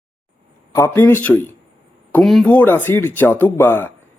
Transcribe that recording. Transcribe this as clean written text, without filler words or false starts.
আপনি নিশ্চয়ই কুম্ভ রাশির জাতক বা